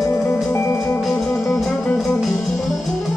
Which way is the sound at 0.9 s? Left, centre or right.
Centre.